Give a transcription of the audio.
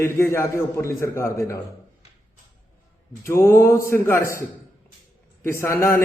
گئے جا کے اپرلی سرکار دے نال۔ جو سنگھرش کساناں نے۔